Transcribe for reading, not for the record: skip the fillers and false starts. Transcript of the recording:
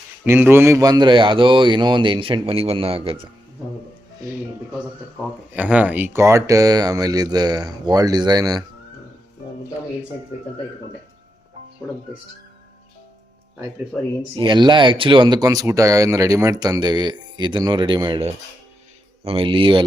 ನಿನ್ನ ರೂಮಿಗೆ ಬಂದ್ರೆ ಯಾವುದೋ ಏನೋ ಒಂದು ಏನ್ಷಂಟ್ ಮನೆಗೆ ಬಂದ ಆಗತ್ತೆ. ಹೌದು, ಈ because of the ಕಾಟ್. ಹಾಂ, ಈ ಕಾಟ್, ಆಮೇಲೆ ಇದು ವಾಲ್ ಡಿಸೈನ್. ನಾನು ಮುದ್ದಾಮ ಏನ್ಸೆಂಟ್ ಬೇಕಂತ ಇಟ್ಕೊಂಡೆ. Wooden paste. I prefer ancient. ಎಲ್ಲ ಆ್ಯಕ್ಚುಲಿ ಒಂದಕ್ಕೊಂದು ಸೂಟ್ ಆಗ ರೆಡಿಮೇಡ್ ತಂದೇವಿ. ಇದನ್ನು ರೆಡಿಮೇಡ್, ಆಮೇಲೆ ಇವೆಲ್ಲ.